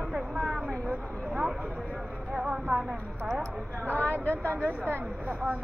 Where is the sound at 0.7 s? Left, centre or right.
Centre.